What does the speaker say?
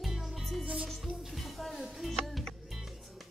Нам оці залаштунки покажуть дуже.